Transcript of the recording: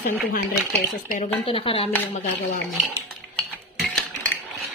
200 pesos. Pero ganito na karami yung magagawa mo.